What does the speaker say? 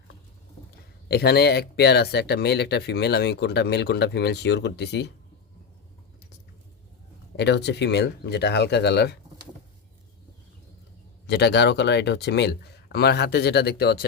এখানে এক পেয়ার আছে, একটা মেল একটা ফিমেল। আমি কোনটা মেল কোনটা ফিমেল শিওর করতেছি। এটা হচ্ছে ফিমেল, যেটা হালকা কালার, যেটা গাঢ় কালার এটা হচ্ছে মেল। আমার হাতে যেটা দেখতে পাচ্ছেন।